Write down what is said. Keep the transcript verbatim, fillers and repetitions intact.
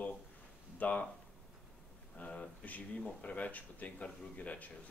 Da eh, živimo preveč po tem, kar drugi rečejo.